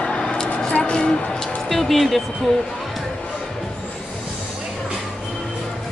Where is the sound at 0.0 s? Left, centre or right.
Centre.